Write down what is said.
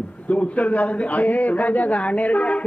तो उत्तर द्यायला ते हे एखाद्या घाणेरड्या.